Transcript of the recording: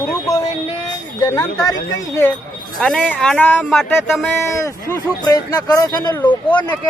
ગુરુ ગોવિંદની જન્મ તારીખ કઈ છે અને આના માટે તમે શું શું પ્રયત્ન કરો છો અને લોકોને કે?